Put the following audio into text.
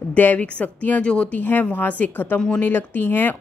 दैविक शक्तियां जो होती हैं वहां से ख़त्म होने लगती हैं।